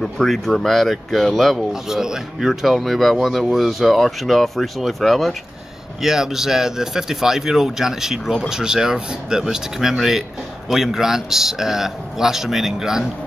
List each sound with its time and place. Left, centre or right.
0.0 s speech: centre
1.7 s speech: centre